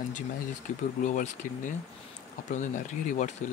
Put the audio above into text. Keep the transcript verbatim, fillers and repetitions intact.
அஞ்சு magic cube, ஒரு க்ளோவால் ஸ்கின்னு, அப்புறம் வந்து நிறைய ரிவார்ட்ஸ்.